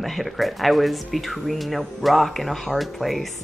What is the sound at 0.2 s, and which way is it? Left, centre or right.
Speech, centre.